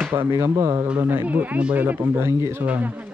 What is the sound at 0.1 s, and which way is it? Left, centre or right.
Speech, right.